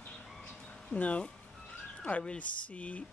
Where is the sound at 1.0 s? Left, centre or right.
Left.